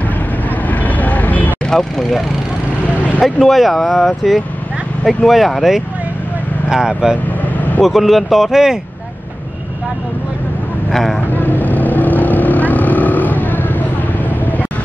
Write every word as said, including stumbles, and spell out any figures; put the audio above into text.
Ốc mọi người. Ếch nuôi à chị? Ếch nuôi à đây? À vâng. Ui con lươn to thế. À.